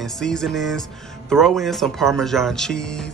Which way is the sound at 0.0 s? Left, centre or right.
Centre.